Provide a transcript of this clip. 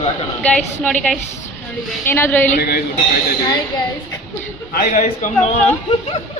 Guys, ನೋಡಿ guys, ಏನಾದರೂ ಹೇಳಿ. Hi guys, come.